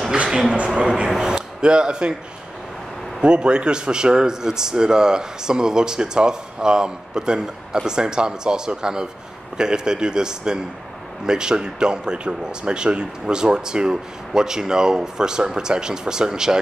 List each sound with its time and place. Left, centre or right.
0.3 s a sound: centre
0.7 s speech: centre
3.2 s a man's voice: centre